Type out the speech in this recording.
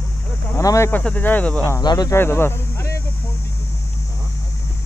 हाँ ना, मैं एक प्रसाद चढ़ा दो, हाँ लाडू चढ़ा दो बस।